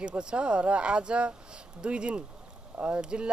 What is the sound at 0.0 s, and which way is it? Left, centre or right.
Speech, centre.